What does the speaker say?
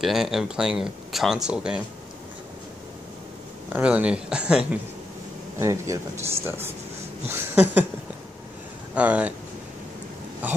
Game and playing a console game. I really need I need to get a bunch of stuff. Alright. I